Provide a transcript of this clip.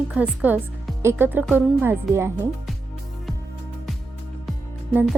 खसखस एकत्र करून भाजली आहे. नंतर.